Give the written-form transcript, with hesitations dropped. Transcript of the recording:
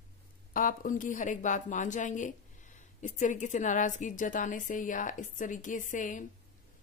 आप उनकी हर एक बात मान जाएंगे। इस तरीके से नाराजगी जताने से या इस तरीके से।